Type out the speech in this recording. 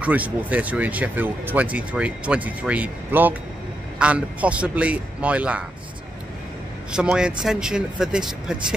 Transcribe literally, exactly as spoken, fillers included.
Crucible Theatre in Sheffield twenty-three, twenty-three vlog, and possibly my last. So my intention for this particular